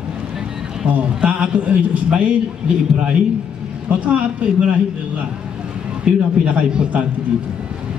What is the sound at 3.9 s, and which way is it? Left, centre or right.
Speech, right.